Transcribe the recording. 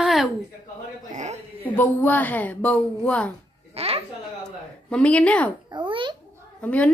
है वो बउआ है, बउआ। मम्मी के नहीं आओ? मम्मी।